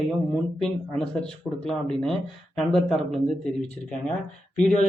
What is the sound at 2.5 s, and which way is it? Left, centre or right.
Speech, centre.